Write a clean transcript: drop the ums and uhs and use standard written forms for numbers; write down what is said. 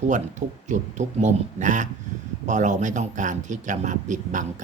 ถ้วนทุกจุดทุกมุมนะเพราะเราไม่ต้องการที่จะมาปิดบัง